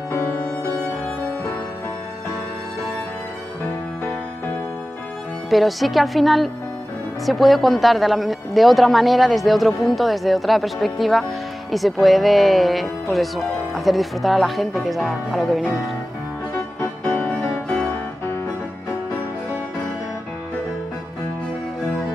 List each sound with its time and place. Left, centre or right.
0.1 s music: left
5.5 s speech: centre